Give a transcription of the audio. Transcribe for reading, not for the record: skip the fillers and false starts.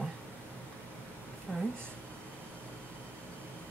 First.